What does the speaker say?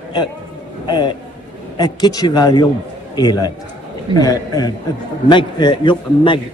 Egy kicsivel jobb élet. Meg.